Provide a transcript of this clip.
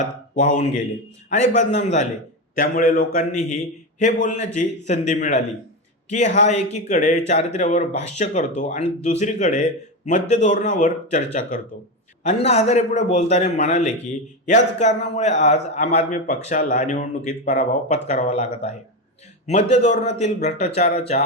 वाहून गेले आणि बदनाम झाले. त्यामुळे लोकांनीही हे बोलण्याची संधी मिळाली की हा एकीकडे चारित्र्यावर भाष्य करतो आणि दुसरीकडे मद्य धोरणावर चर्चा करतो. अण्णा हजारे पुढे बोलताना म्हणाले की याच कारणामुळे आज आम आदमी पक्षाला निवडणुकीत पराभव पत्करावा लागत आहे. मद्य धोरणातील भ्रष्टाचाराच्या.